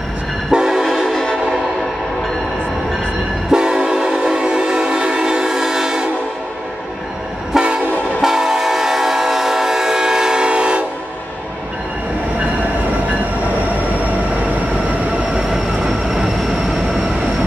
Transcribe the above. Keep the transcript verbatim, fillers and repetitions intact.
(no speech)